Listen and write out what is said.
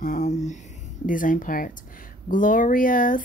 design part. Gloria.